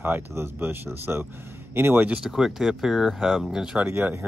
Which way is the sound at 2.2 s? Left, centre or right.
Centre.